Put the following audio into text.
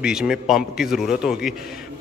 बीच में पंप की ज़रूरत होगी।